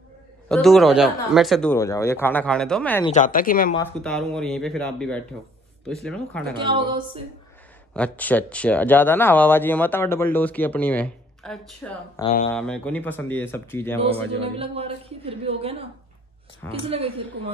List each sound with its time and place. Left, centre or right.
0.5 s speech: centre
3.1 s a woman's voice: left
3.7 s speech: centre
6.5 s speech: centre
7.9 s speech: centre
14.4 s a woman's voice: centre
16.6 s speech: centre